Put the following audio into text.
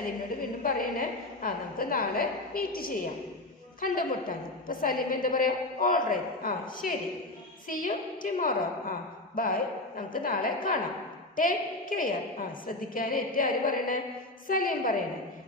സലീമിനോട് വീണ്ടും പറയണേ, ആ നമുക്ക് നാളെ മീറ്റ് ചെയ്യാം, കണ്ടുമുട്ടാൻ. അപ്പൊ സലീം എന്താ പറയാ? ഓൾ റൈറ്റ്, ആ ശരി, C you tomorrow, ആ ബൈ, നമുക്ക് നാളെ കാണാം. ടേക്ക് കെയർ, ആ ശ്രദ്ധിക്കാനായിട്ട് ആര് പറയണേ? സലീം പറയണേ.